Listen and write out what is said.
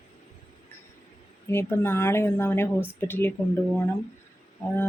ഇനിയിപ്പം നാളെ ഒന്ന് അവനെ ഹോസ്പിറ്റലിൽ കൊണ്ടുപോകണം.